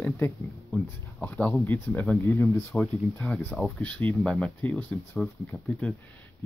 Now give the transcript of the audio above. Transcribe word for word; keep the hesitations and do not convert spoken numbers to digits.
Entdecken. Und auch darum geht es im Evangelium des heutigen Tages, aufgeschrieben bei Matthäus im zwölften Kapitel.